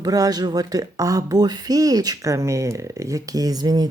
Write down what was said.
Зображувати або феєчками, які, извините,